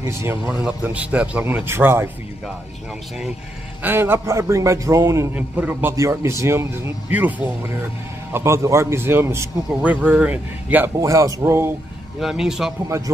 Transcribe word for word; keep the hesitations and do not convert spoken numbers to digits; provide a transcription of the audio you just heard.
Museum running up them steps. I'm gonna try for you guys, you know what I'm saying? And I'll probably bring my drone and, and put it above the art museum. It's beautiful over there, above the art museum and Schuylkill River, and you got Boathouse Row, you know what I mean? So I'll put my drone.